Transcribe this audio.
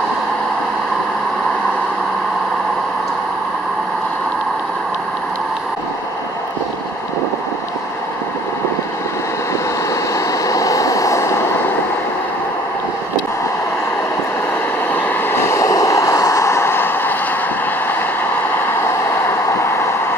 (no speech)